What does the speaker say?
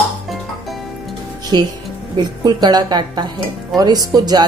ये बिल्कुल कड़क आटा है और इसको